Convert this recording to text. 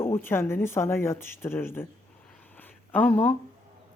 O kendini sana yetiştirirdi. Ama